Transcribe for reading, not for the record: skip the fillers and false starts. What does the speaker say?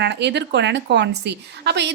എതിർകോണാണ് കോൺ C. അപ്പോൾ